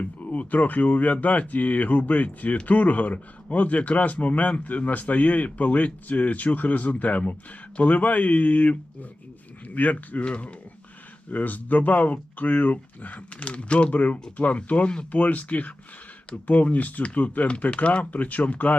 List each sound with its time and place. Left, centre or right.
0.0 s speech: left
10.2 s speech: left
11.3 s speech: left